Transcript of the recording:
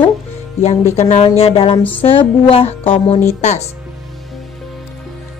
Yang dikenalnya dalam sebuah komunitas.